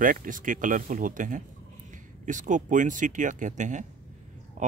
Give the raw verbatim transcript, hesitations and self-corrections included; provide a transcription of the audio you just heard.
Bract इसके colourful होते हैं। इसको पोइंसेटिया कहते हैं।